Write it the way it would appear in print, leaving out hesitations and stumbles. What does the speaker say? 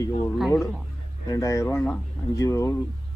ஒரு load 2000 ரூபான்னா 5 load.